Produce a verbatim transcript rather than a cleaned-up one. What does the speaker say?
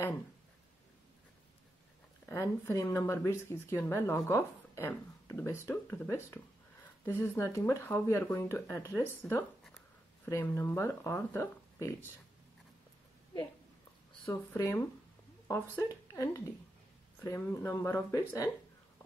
N, and frame number bits is given by log of M to the base two to the base two. This is nothing but how we are going to address the frame number or the page. Okay, so frame offset and D, frame number of bits and